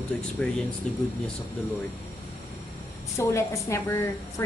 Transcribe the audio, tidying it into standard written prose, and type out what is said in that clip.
To experience the goodness of the Lord. So let us never